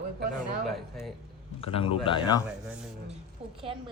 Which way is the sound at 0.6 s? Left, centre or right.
Centre.